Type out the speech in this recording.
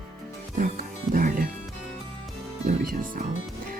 Так, далі дов'язали.